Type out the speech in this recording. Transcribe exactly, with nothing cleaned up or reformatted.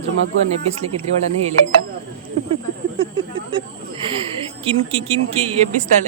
ಮಗುವನ್ನು ಎಬ್ಬಿಸ್ಲಿಕ್ಕಿದ್ರೆ ಇವಳನ್ನು ಹೇಳಿ ಆಯ್ತಾ? ಕಿನ್ಕಿ ಕಿನ್ಕಿ ಎಬ್ಬಿಸ್ತಾಳೆ.